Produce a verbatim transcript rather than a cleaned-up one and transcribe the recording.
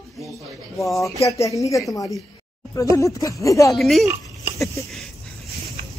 वाह क्या टेक्निक है तुम्हारी, प्रज्वलित कर रही अग्नि।